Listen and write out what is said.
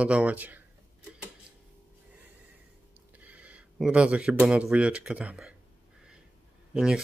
Dawać. Od razu chyba na dwójeczkę damy. I niech.